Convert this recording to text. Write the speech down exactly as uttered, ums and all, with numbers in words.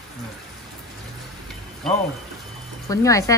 เอ้า ฝนหน่อยใส่